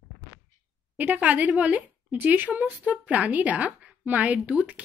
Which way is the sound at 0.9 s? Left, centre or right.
Right.